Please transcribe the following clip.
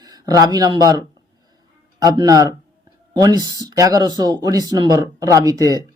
রাবি number আপনার 1119 নম্বর রাবিতে।